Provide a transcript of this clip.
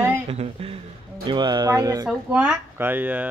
Nhưng mà quay xấu quá. Quay.